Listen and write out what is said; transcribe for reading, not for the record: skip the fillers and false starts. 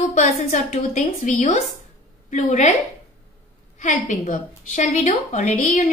Two persons or two things, we use plural helping verb. Shall we do? Already you